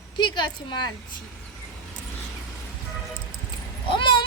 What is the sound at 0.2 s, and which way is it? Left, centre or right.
Speech, left.